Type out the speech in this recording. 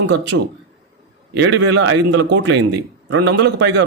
ఖర్చు 7,500 కోట్లయింది. 200కు పైగా.